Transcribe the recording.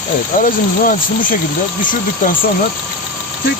Evet, aracımızın rölantisini bu şekilde düşürdükten sonra tek